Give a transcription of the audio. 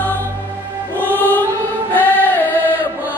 Umpe.